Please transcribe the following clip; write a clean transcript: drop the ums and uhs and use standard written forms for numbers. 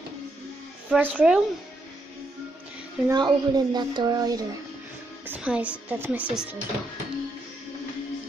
First room. You're not opening that door either. That's my sister's room.